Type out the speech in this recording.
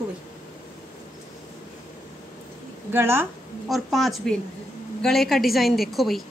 गला और 5 बेल, गले का डिजाइन देखो भाई।